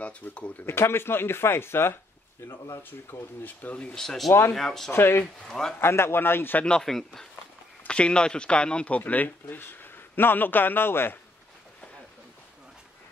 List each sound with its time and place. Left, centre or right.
0.2 s speech: left
0.7 s speech: left
3.9 s speech: centre
4.9 s speech: left
5.5 s speech: centre
5.8 s speech: left
6.6 s speech: centre
7.9 s speech: centre; by 11.1 s left